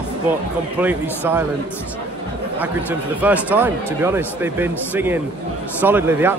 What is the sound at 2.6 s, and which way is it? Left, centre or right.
Speech, centre.